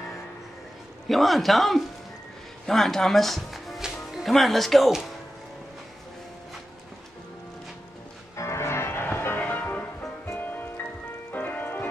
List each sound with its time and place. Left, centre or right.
1.0 s speech: centre
8.4 s music: left
9.4 s music: left